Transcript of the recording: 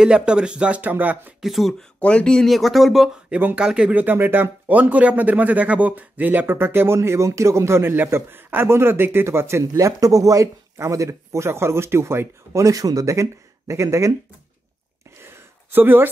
এই ল্যাপটপের জাস্ট আমরা কিছু কোয়ালিটি নিয়ে কথা বলবো এবং কালকের ভিডিওতে আমরা এটা অন করে আপনাদের মাঝে দেখাবো যে এই ল্যাপটপটা কেমন এবং কীরকম ধরনের ল্যাপটপ। আর বন্ধুরা দেখতেই তো পাচ্ছেন ল্যাপটপও হোয়াইট, আমাদের পোষা খরগোশটিও হোয়াইট, অনেক সুন্দর। দেখেন দেখেন দেখেন। So viewers,